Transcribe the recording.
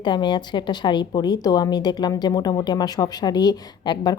আমি আজকে একটা শাড়ি পরি। তো আমি দেখলাম যে মোটামুটি আমার সব শাড়ি একবার।